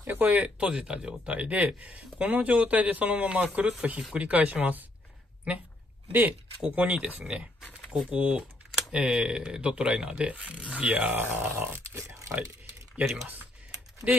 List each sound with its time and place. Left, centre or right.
0.0 s speech: right
7.9 s speech: centre; by 12.0 s right
13.0 s speech: centre
14.0 s speech: right